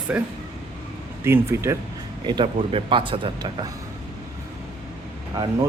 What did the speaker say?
3 ফিটের, এটা পড়বে 5000 টাকা। আর।